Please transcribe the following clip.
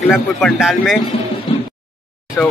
कोई पंडाल में।